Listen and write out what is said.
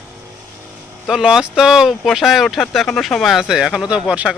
তো লস তো পোষায় ওঠার তো এখনো সময় আছে, এখনো তো বর্ষা।